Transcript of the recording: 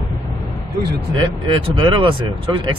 여기 좋던데? 예, 저 내려가세요. 저기.